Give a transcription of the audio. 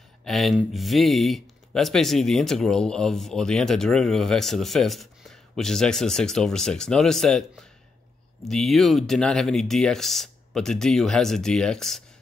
And v, that's basically the integral of, or the antiderivative of x to the fifth, which is x to the sixth over 6. Notice that the u did not have any dx, but the du has a dx.